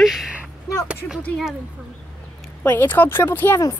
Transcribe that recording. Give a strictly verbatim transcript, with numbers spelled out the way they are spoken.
No, Triple T having fun. Wait, it's called Triple T Having Fun.